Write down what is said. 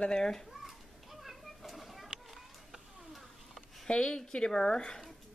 There. Hey, cutie burr.